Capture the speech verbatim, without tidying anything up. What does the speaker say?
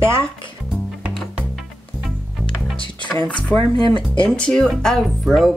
Back to transform him into a robot.